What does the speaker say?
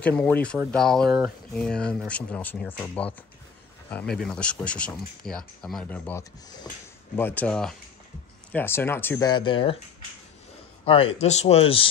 And Morty for $1, and there's something else in here for $1. Maybe another squish or something. Yeah, that might have been $1. But yeah, so not too bad there. All right, this was